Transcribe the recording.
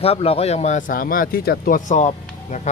ครับเราก็ยังมาสามารถที่จะตรวจสอบนะครับ